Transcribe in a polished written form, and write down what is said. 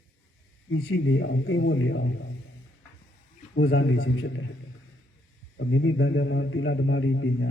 တည်ရှိနေအောင် ကင်းဝတ်နေအောင် ကြိုးစားနေခြင်းဖြစ်တယ်။ မိမိသန္တာန်မှာ သီလသမာဓိပညာ။